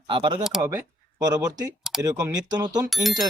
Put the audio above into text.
আবারও দেখা হবে পরবর্তী এরকম নিত্য নতুন।